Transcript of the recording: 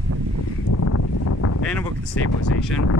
And a look at the stabilization.